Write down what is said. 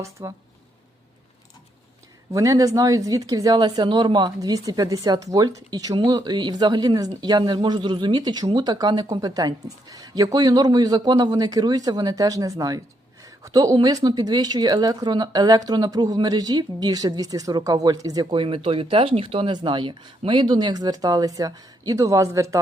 Вони не знають, звідки взялася норма 250 вольт і чому, і взагалі я не можу зрозуміти, чому така некомпетентність. Якою нормою закону вони керуються, вони теж не знають. Хто умисно підвищує електронапругу в мережі більше 240 вольт і з якою метою, теж ніхто не знає. Ми і до них зверталися, і до вас зверталися.